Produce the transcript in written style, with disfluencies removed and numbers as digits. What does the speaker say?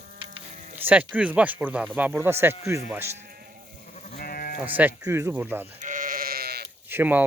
800 baş buradadır. Bax, burada 800 başdır. Bax, 800-ü buradadır. Kim